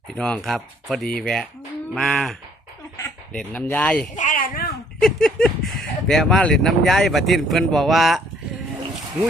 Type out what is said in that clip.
พี่น้องครับ พอดีแวะมา เล่นน้ำยาย ใช่ละน้อง แวะมาเล่นน้ำยายบัดทินเพิ่นบอกว่า งู